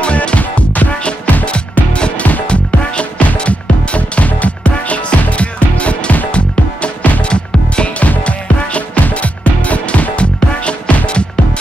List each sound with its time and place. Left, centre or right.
0.0 s music: left